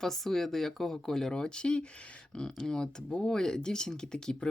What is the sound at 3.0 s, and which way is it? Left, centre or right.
Speech, left.